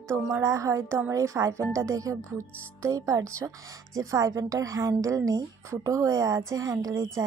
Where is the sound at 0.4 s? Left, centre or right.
Right.